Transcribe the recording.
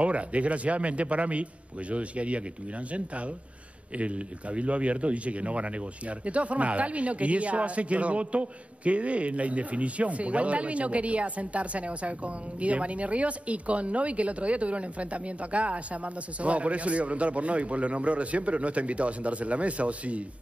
Ahora, desgraciadamente para mí, porque yo desearía que estuvieran sentados, el Cabildo Abierto dice que no van a negociar De todas formas, nada. Talvi no quería... Y eso hace que el voto quede en la indefinición. Sí, igual Talvi no quería sentarse a negociar con Guido Manini Ríos y con Novick, que el otro día tuvieron un enfrentamiento acá llamándose soberbios. No, por eso le iba a preguntar por Novick, porque lo nombró recién, pero no está invitado a sentarse en la mesa, ¿o sí?